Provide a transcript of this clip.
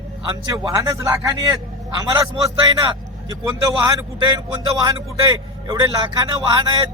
आमचे वाहनच लाखानी आहेत, आम्हालाच मोजता येईना की कोणतं वाहन कुठे आहे आणि कोणतं वाहन कुठे आहे. एवढे लाखानं वाहन आहेत.